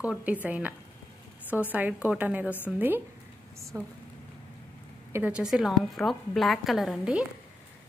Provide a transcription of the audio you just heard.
Coat design. So side coat అనేది వస్తుంది. So ఇది వచ్చేసి long frock, black colour అండి.